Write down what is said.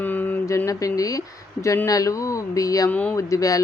జొన్న పిండి, జొన్నలు, బియ్యము, ఉద్దిబ్యాలు.